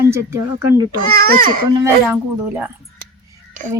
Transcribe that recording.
അഞ്ചത്തികളൊക്കെ ഉണ്ട് കേട്ടോ. ഉപ്പച്ചിക്കൊന്നും വരാൻ കൂടൂല.